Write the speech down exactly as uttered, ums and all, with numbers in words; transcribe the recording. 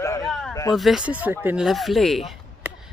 Well, this is flipping lovely.